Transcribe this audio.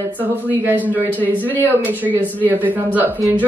So hopefully you guys enjoyed today's video. Make sure you give this video a big thumbs up if you enjoyed.